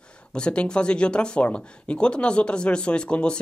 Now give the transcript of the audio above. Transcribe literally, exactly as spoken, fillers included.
Você tem que fazer de outra forma. Enquanto nas outras versões, quando você